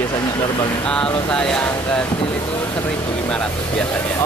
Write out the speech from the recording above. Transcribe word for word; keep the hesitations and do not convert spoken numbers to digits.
Biasanya terbangnya? Kalau saya yang kecil itu seribu lima ratus biasanya.